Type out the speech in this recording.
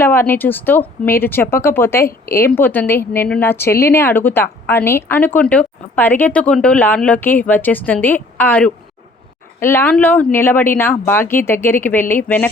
వారిని చూస్తూ, మీరు చెప్పకపోతే ఏం పోతుంది, నేను నా చెల్లినే అడుగుతా అని అనుకుంటూ పరిగెత్తుకుంటూ లాన్లోకి వచ్చేస్తుంది ఆరు. లాన్లో నిలబడిన బాగీ దగ్గరికి వెళ్ళి వెనక.